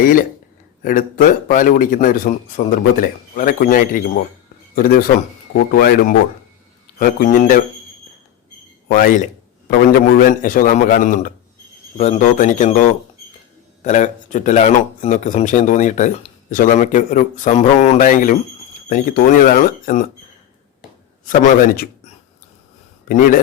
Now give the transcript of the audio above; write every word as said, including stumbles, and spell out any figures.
കയ്യിൽ എടുത്ത് പാല് കുടിക്കുന്ന ഒരു സന്ദർഭത്തിൽ വളരെ കുഞ്ഞായിട്ടിരിക്കുമ്പോൾ ഒരു ദിവസം കൂട്ടുവായിടുമ്പോൾ ആ കുഞ്ഞിന്റെ വായിൽ പ്രപഞ്ചം മുഴുവൻ യശോദാമ്മ കാണുന്നുണ്ട്. അപ്പോൾ എന്തോ തനിക്കെന്തോ തല ചുറ്റലാണോ എന്നൊക്കെ സംശയം തോന്നിയിട്ട് യശോദാമ്മയ്ക്ക് ഒരു സംഭ്രമം ഉണ്ടായെങ്കിലും തനിക്ക് തോന്നിയതാണ് എന്ന് സമാധാനിച്ചു. പിന്നീട്.